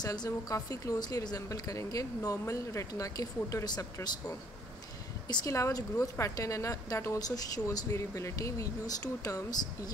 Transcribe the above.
Sales हैं वो काफ़ी क्लोजली रिजेंबल करेंगे नॉर्मल रेटिना के फोटो रिसेप्टर्स को। इसके अलावा जो ग्रोथ पैटर्न है ना, that also shows variability. We use two terms.